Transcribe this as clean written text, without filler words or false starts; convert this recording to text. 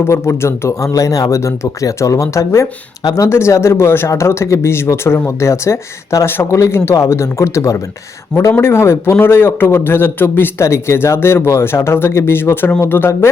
October পর্যন্ত অনলাইনে আবেদন প্রক্রিয়া চলমান থাকবে। আপনাদের যাদের বয়স 18 থেকে 20 বছরের মধ্যে আছে, তারা সকলেই কিন্তু আবেদন করতে পারবেন। মোটামুটিভাবে 15ই অক্টোবর 2024 তারিখে যাদের বয়স 18 থেকে 20 বছরের মধ্যে থাকবে।